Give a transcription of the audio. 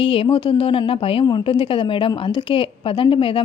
ఏమవుతుందోనన్న భయం ఉంటుంది కదా మేడం, అందుకే పదండి మేడం.